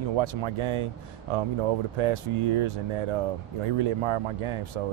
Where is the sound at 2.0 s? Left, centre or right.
Right.